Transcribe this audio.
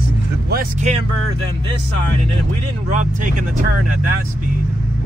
Less camber than this side, and we didn't rub taking the turn at that speed.